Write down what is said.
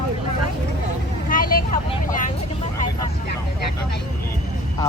ถ่ายเลยค่ะเป็นยังจะมาถ่าย